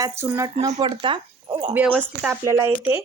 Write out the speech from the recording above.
चुन्नट न पडता व्यवस्थित आपल्याला येथे.